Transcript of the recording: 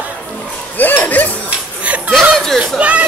Yeah, this is dangerous. Why?